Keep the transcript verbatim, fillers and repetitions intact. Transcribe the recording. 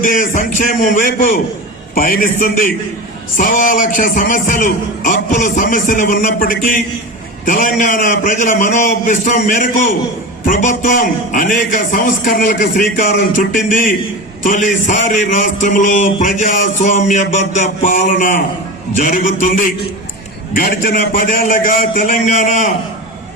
సంక్షేమం వైపు పయనిస్తుంది. సవా లక్ష సమస్యలు, అప్పుల సమస్యలు ఉన్నప్పటికీ తెలంగాణ ప్రజల మనోభిష్టం మేరకు ప్రభుత్వం అనేక సంస్కరణలకు శ్రీకారం చుట్టింది. తొలిసారి రాష్ట్రంలో ప్రజాస్వామ్యబద్ధ పాలన జరుగుతుంది. గడిచిన పదేళ్లుగా తెలంగాణ.